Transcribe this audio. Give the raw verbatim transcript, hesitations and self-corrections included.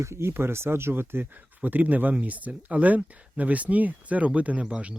І пересаджувати в потрібне вам місце. Але навесні це робити не бажано.